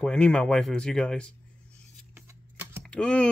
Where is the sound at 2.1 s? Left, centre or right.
Centre.